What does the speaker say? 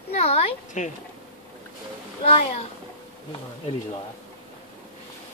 No. Yeah. Liar. Ellie's a liar.